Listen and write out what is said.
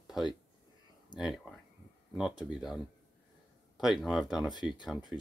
Pete. Anyway, not to be done. Pete and I have done a few countries.